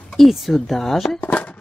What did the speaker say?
И сюда же.